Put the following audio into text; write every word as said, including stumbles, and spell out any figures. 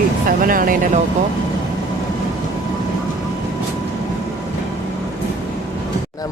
Seven ആണ് ഇതിന്റെ loco.